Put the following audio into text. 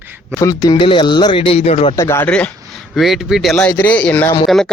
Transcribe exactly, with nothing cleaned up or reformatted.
Full ತಿಂಡಿಲಿ ಎಲ್ಲ ready ಐತಿ ನೋಡ್ರಿ. ಒಟ್ಟ ಗಾಡಿ ವೇಟ್ ಪೀಟ್ ಎಲ್ಲ ಐತ್ರಿ. ಇನ್ನ ಮುಖನಕ.